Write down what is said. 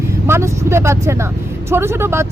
মানুষ ছুতে পারছে না। ছোট ছোট বাচ্চা।